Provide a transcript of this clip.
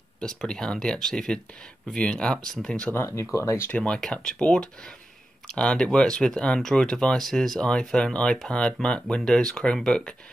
That's pretty handy actually if you're reviewing apps and things like that and you've got an HDMI capture board. And it works with Android devices, iPhone, iPad, Mac, Windows, Chromebook.